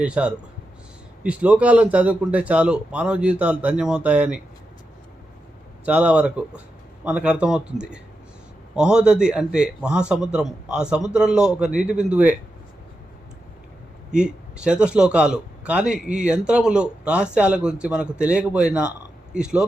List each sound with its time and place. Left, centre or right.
0.0 s a man's voice: centre
5.8 s a man's voice: centre
14.1 s a man's voice: centre